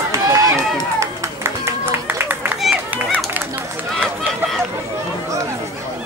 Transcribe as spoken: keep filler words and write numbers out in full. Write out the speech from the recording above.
Ils ont une bonne équipe? Non.